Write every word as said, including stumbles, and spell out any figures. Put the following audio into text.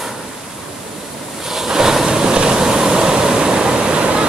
(no speech)